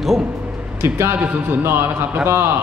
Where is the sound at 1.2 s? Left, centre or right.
Right.